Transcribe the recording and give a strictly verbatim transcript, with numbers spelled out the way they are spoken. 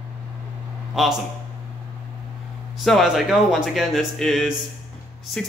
Awesome. So as I go, once again, this is sixty.